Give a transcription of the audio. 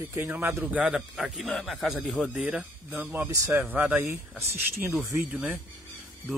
Fiquei na madrugada aqui na casa de Rodeira, dando uma observada aí, assistindo o vídeo, né?